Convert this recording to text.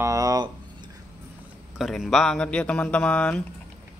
Keren banget ya teman-teman.